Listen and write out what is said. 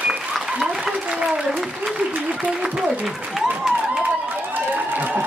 Насколько вы слышите, никто не против.